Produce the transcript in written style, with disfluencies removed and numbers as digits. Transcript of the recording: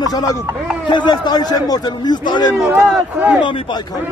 նշանակում։ Քեզ այս տարի չեն մորթելու, մյուս տարի են մորթելու։ Հիմա մի պայքարի։